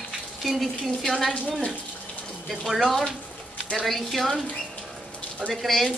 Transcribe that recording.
Sin distinción alguna, de color, de religión o de creencia.